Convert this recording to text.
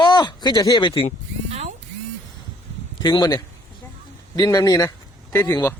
คือจะเทไปถึง เอา ถึงบ่เนี่ย ดินแบบนี้นะ เทถึงบ่